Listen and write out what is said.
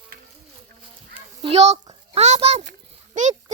Yok. Aa bak. Bitti.